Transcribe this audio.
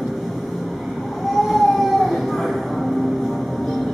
We're getting tired, huh?